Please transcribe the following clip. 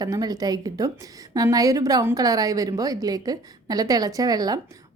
മെൽറ്റായി കിട്ടും. നന്നായി ഒരു ബ്രൗൺ കളറായി വരുമ്പോൾ ഇതിലേക്ക് നല്ല തിളച്ച വെള്ളം